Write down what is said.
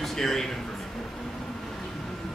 Scary even for me.